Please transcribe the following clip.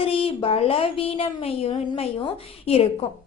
பலவீனமையும் இருக்கும்.